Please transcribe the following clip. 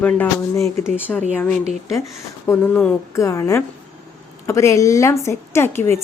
ഉണ്ടാവുന്ന ഏകദേശം അറിയാൻ വേണ്ടിയിട്ട് ഒന്ന് നോക്കുകയാണ്. അപ്പോൾ ഇതെല്ലാം സെറ്റാക്കി.